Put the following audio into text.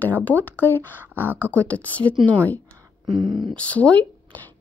Доработкой какой-то цветной слой.